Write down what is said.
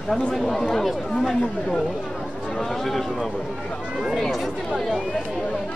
Dar nu mai mult de două. Nu mai mult de două. Așa și nici nu am văzut.